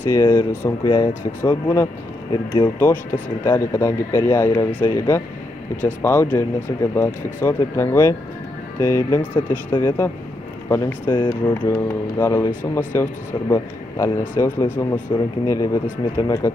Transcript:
Ir sunku ją atfiksuot būna. Ir dėl to šita svirtelė, kadangi per ją yra visa jėga, tai čia spaudžia ir nesugeba atfiksuot taip lengvai, tai linksta ties šita vieta, palinksta ir, žodžiu, gali laisvumas jaustis arba gali nesijaust laisvumas su rankinėliai, bet esmė tame, kad.